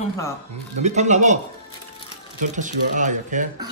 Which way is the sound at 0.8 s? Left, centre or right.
Right.